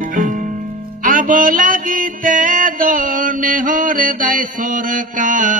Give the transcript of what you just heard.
ᱟᱵᱚ ᱞᱟᱹᱜᱤᱫ ᱛᱮᱫᱚ ᱱᱮᱦᱚᱨ ᱫᱟᱭ ᱥᱚᱨᱠᱟᱨ᱾